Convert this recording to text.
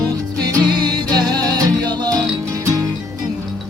Beni de her yalan gibi.